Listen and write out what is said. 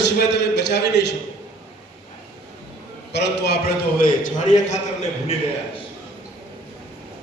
સિવાય તમે બચાવી નહીં શકો. પરંતુ આપણે તો હવે છાણિયા ખાતરને ભૂલી ગયા છે.